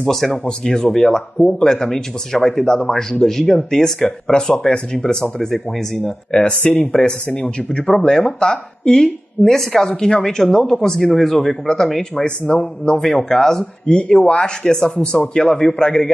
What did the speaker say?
Você não conseguir resolver ela completamente, você já vai ter dado uma ajuda gigantesca para sua peça de impressão 3D com resina ser impressa sem nenhum tipo de problema, tá? E nesse caso aqui, realmente eu não estou conseguindo resolver completamente, mas não vem ao caso. E eu acho que essa função aqui ela veio para agregar.